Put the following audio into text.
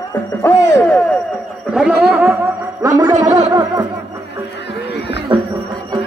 Oi, side lago, na mui jam.